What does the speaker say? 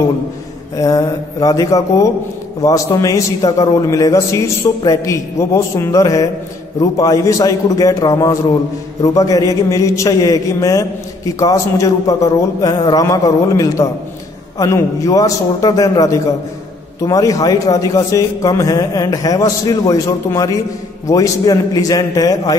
Role. Radhika को वास्तव में ही सीता का रोल मिलेगा। She is so pretty, वो बहुत सुंदर है। Rupa, I wish I could get Rama's role. रूपा कह रही है कि मेरी इच्छा ये है कि काश मुझे रूपा का रोल, रामा का रोल मिलता। Anu, you are shorter than Radhika, तुम्हारी हाइट राधिका से कम है। And have a shrill voice, और तुम्हारी वॉइस भी अनप्लीजेंट है। आई